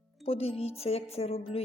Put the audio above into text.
Подивіться, як це роблю.